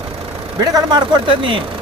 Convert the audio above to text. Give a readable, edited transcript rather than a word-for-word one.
ಬಿಡುಗಡೆ ಮಾಡ್ಕೊಡ್ತೀನಿ.